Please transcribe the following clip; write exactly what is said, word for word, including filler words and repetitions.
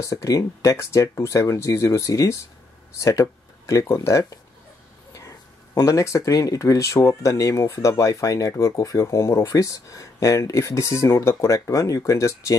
Screen, Dexjet two seven zero zero series setup, click on that. On the next screen, it will show up the name of the Wi-Fi network of your home or office, and if this is not the correct one, you can just change.